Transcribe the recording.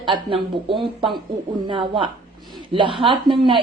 At ng buong pang-uunawa. Lahat ng